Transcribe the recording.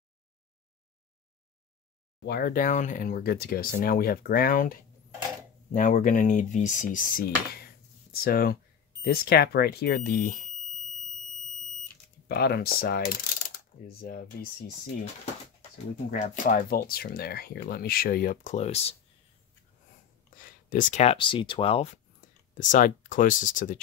Wire down and we're good to go. So now we have ground. Now we're going to need VCC. So this cap right here, the bottom side is VCC. So we can grab 5 volts from there. Here, let me show you up close. This cap C12, the side closest to the